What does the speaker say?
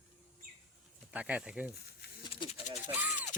তাকায় থাকে।